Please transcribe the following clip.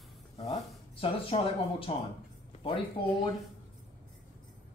All right, so let's try that one more time. Body forward.